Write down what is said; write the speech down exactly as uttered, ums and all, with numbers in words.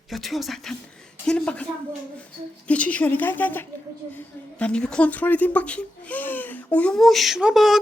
Yatıyor zaten. Gelin bakalım. Geçin şöyle, gel gel gel. Ben bir, bir kontrol edeyim bakayım. Hii, uyumuş, şuna bak.